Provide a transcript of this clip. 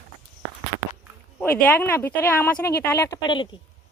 ওই দেখ না ভিতরে আম আছে নাকি, তাহলে একটা পেড়ে নিতি।